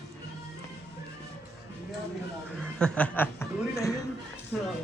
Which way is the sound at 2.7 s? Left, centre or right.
Centre.